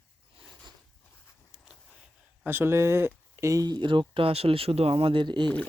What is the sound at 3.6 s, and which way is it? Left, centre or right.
Speech, right.